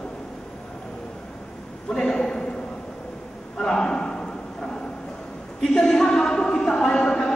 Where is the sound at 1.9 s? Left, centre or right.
Centre.